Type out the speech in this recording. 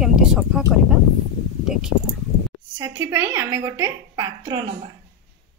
କେମିତି ସଫା କରିବା ଦେଖିବା। ସେଥିପାଇଁ ଆମେ ଗୋଟେ ପାତ୍ର ନେବା।